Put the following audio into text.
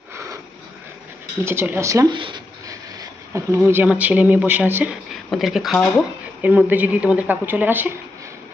নিচে চলে আসলাম। এখন ওই যে আমার ছেলে মেয়ে বসে আছে, ওদেরকে খাওয়াবো। এর মধ্যে যদি তোমাদের কাকু চলে আসে।